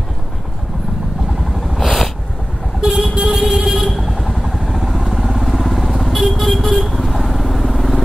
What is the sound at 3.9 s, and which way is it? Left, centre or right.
Vehicle, centre.